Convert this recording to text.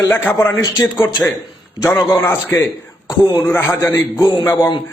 লেখাপড়া নিশ্চিত করছে। জনগণ আজকে খুন, রাহাজানি, গুম এবং